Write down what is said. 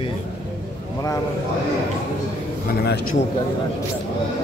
Мрамор. Mana shu cho'lkali.